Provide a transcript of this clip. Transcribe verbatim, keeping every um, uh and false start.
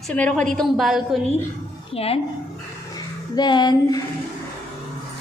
So, meron ka ditong balcony. Yan. Then,